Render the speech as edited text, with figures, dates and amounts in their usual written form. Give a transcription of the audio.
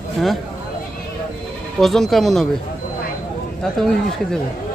হ্যাঁ, ওজন কেমন হবে? তাতে 19-20 কেজি হবে।